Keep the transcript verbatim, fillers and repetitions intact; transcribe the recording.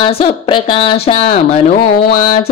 स्वप्रकाशा मनोवाच.